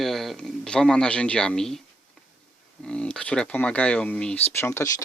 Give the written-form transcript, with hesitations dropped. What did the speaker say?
Dwoma narzędziami, które pomagają mi sprzątać.